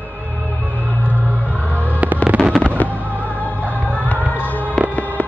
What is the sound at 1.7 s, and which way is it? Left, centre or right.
Fireworks, left.